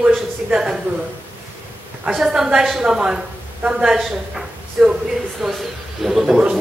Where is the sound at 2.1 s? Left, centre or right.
Centre.